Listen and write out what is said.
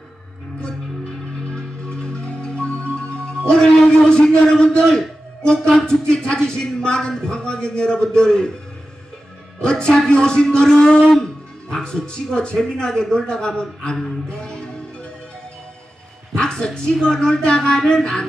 끝. 오늘 여기 오신 여러분들, 꽃감축제 찾으신 많은 관광객 여러분들, 어차피 오신 걸음 박수 치고 재미나게 놀다 가면 안 돼. 박수 치고 놀다 가면 안.